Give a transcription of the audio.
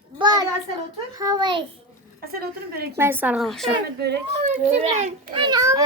Hadi Asel otur. Havay. Asel oturun börek. Neyse arkadaşlar. Ahmet börek.